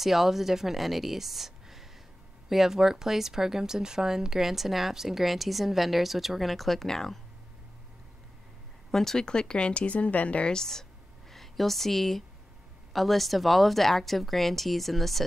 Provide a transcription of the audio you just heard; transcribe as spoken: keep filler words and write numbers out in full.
See all of the different entities. We have Workplace, Programs and Fund, Grants and Apps, and Grantees and Vendors, which we're gonna click now. Once we click Grantees and Vendors, you'll see a list of all of the active grantees in the system.